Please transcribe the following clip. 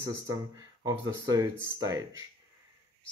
System of the third stage.